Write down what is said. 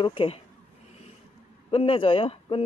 이렇게 끝내줘요.